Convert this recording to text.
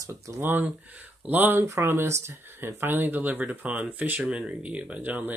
With the long, long promised and finally delivered upon Fisherman Review by John.